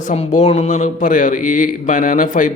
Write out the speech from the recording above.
സംഭവമാണെന്നാണ് പറയാറ് ഈ banana fibre.